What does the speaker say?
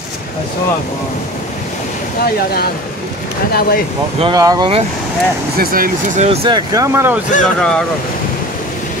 Vai só agora. Aí, joga água. Joga água aí. Joga água, né? É. Licença aí, licença aí. Você é câmara ou você joga água, velho?